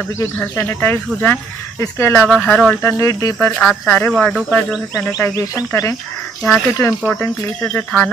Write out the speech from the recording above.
सभी के घर सैनिटाइज हो जाएं। इसके अलावा हर ऑल्टरनेट डे पर आप सारे वार्डों का जो है सैनिटाइजेशन करें। यहाँ के जो इम्पोर्टेंट प्लेसेस है, थाना।